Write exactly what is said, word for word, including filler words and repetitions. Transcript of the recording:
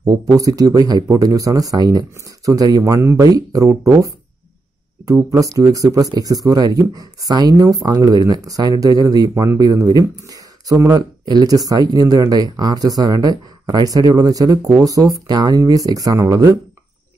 Opposite by hypotenuse ആണ് sign. So എന്തായിരിക്കും? One by root of two plus two x plus x square ആയിരിക്കും sign of angle വരുന്നത്. Sign എടുത്ത് കഴിഞ്ഞാൽ എന്ത് ചെയ്യും? വൺ ബൈ ഇതെന്ന് വരും. സോ നമ്മുടെ L H S ആയി. ഇനി എന്ത് വേണ്ടേ? R H S ആ വേണ്ടേ. റൈറ്റ് സൈഡിൽ ഉള്ളതെന്ന് വെച്ചാൽ cos of tan inverse x ആണുള്ളത്.